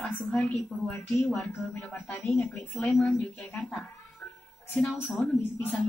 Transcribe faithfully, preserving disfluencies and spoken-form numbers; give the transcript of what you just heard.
Asuhan Ki Purwadi, warga Minomartani, Ngaglik, Sleman, Yogyakarta. Sinaosa nembe sepisan.